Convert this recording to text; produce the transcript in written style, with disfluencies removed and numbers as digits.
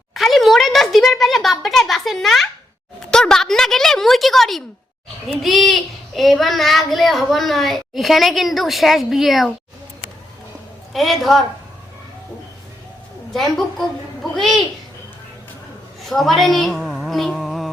খালি মোরে দোষ দিবার পেলে বাপ বেটায় বাসেন না। তোর বাপ না গেলে মুই কি করিম? দিদি, এবার না গেলে হবার নয়, এখানে কিন্তু শেষ বিয়েও। এই ধর, জাইম্বু বুকি সবারে নি নি।